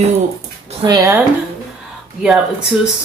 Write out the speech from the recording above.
You plan. Yeah, it's just.